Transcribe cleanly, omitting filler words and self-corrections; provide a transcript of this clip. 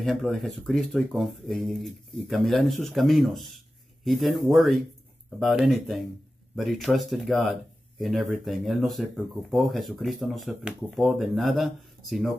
Ejemplo de Jesucristo y caminar en sus caminos. He didn't worry about anything, but he trusted God in everything. Él no se preocupó, Jesucristo no se preocupó de nada, sino